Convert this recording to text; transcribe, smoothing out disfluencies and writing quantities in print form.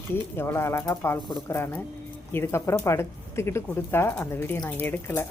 எவ்வளோ அழகாக பால் கொடுக்குறான்னு. இதுக்கப்புறம் படுத்துக்கிட்டு கொடுத்தா அந்த வீடியோ நான் எடுக்கலை.